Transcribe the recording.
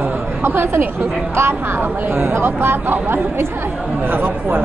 เพราะเพื่อนสนิทคือกล้าถามอะไรอย่างเงี้ยแล้วก็กล้าตอบว่าไม่ใช่ ทางครอบครัว